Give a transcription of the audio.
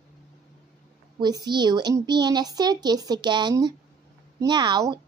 With you and be in a circus again. Now,